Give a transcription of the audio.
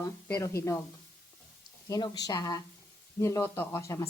Pero hinog. Hinog siya ha. Niluto ko siya.